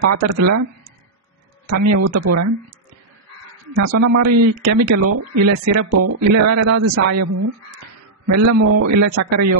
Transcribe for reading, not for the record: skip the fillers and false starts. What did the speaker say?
பாத்திரத்தில் தண்ணியை ஊற்ற போகிறேன். நான் சொன்ன மாதிரி கெமிக்கலோ இல்லை சிரப்போ இல்லை வேறு ஏதாவது சாயமோ வெல்லமோ இல்லை சர்க்கரையோ.